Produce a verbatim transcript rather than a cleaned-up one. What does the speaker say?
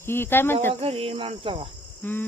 ही काय म्हणतात? जेव्हा घरी येईल माणूस तेव्हा. हम्म.